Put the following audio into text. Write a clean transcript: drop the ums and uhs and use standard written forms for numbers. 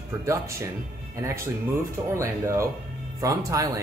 Production and actually moved to Orlando from Thailand.